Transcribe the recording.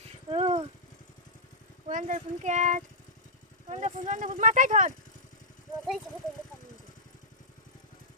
O wonderful cat, wonderful, wonderful. মাথায় ধর। মাথায়।